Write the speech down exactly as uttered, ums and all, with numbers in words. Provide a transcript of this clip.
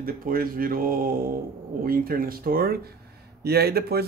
Depois virou o Inter Nestor. E aí depois